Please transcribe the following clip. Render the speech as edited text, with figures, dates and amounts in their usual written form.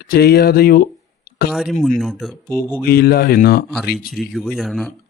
ചെയ്യാതെയോ കാര്യം മുന്നോട്ട് പോവുകയില്ല എന്ന് അറിയിച്ചിരിക്കുകയാണ്.